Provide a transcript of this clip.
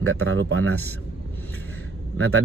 Nggak terlalu panas. Nah, tadi.